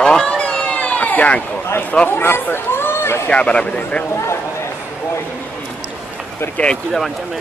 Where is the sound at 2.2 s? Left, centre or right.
Left.